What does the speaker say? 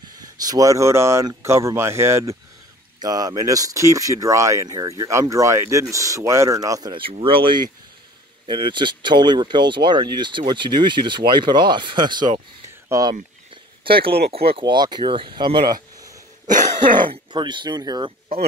Sweat hood on, cover my head. And this keeps you dry in here. I'm dry. It didn't sweat or nothing. It's really, and it just totally repels water. And you just, what you do is you just wipe it off. So, take a little quick walk here. I'm gonna, pretty soon here, I'm